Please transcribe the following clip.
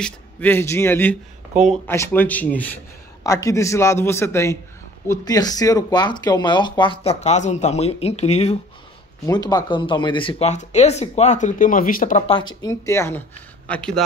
Verdinha ali com as plantinhas. Aqui desse lado você tem o terceiro quarto, que é o maior quarto da casa, um tamanho incrível. Muito bacana o tamanho desse quarto. Esse quarto ele tem uma vista para a parte interna aqui da